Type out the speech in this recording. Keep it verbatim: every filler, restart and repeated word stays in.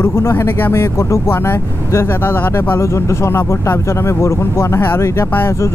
বৰষুণো সেনেকৈ আমি ক'তো পোৱা নাই, জাষ্ট এটা জেগাতে পালোঁ যোনটো সোণাপুৰ। তাৰপিছত আমি বৰষুণ পোৱা নাই আৰু এতিয়া পাই আছোঁ।